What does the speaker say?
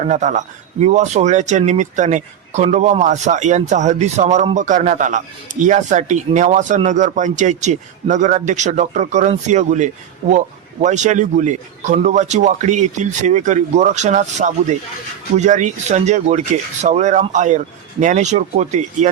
करण्यात आला. विवाह सोहळ्याच्या निमित्ताने खंडोबा म्हाळसा यांचा हळदी समारंभ करण्यात आला. यासाठी नेवासा नगरपंचायतचे नगराध्यक्ष डॉक्टर करणसिंह घुले व वैशाली घुले, खंडोबाची वाकडी येथील सेवेकरी गोरक्षनाथ साबुदे, पुजारी संजय घोडके, सावळेराम आयर, ज्ञानेश्वर कोते.